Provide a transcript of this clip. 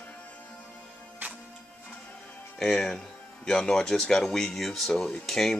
And y'all know I just got a Wii U, so it came